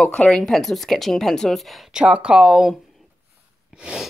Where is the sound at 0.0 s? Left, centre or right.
Left.